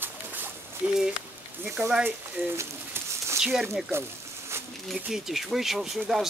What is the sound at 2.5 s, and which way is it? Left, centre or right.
Bird, right.